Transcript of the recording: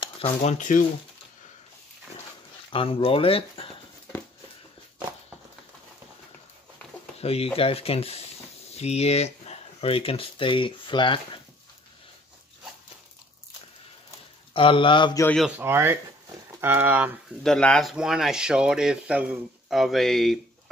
So I'm going to unroll it so you guys can see it, or it can stay flat. I love JoJo's art. The last one I showed is of a